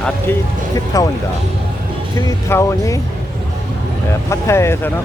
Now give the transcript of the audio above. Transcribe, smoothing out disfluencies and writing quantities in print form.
앞이 트타운이다. 트리타운이 파타야에서는.